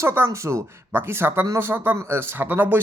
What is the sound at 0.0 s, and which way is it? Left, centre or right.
Speech, right.